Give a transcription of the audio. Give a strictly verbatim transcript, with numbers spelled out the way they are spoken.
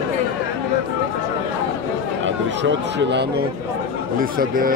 הדרישות שלנו לסדר.